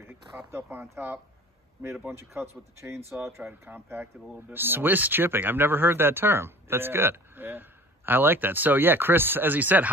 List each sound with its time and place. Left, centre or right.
0.5 s speech: right
2.0 s speech: right
3.6 s speech: right